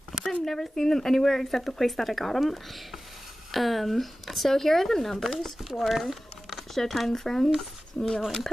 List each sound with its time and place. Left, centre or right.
0.1 s a sound: centre
0.5 s speech: centre
8.0 s speech: left